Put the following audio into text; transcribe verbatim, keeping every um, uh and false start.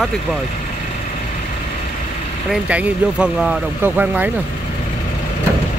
Quá tuyệt vời. Anh em trải nghiệm vô phần động cơ khoan máy nè.